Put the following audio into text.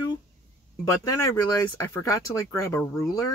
But then I realized I forgot to like grab a ruler.